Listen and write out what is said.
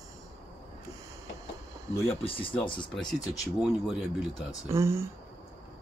Но я постеснялся спросить, от чего у него реабилитация.